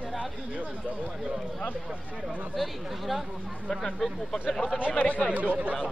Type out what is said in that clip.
Tak na chvilku, pak se protočíme rychle, jo?